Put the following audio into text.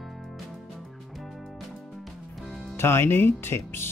Tiny Tips.